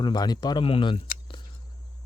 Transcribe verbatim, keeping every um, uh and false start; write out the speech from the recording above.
많이 빨아먹는.